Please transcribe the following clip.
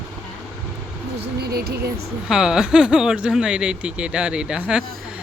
ঠিক আছে। হ্যাঁ, ওর জন্য এটাই ঠিক, এটা আর এটা।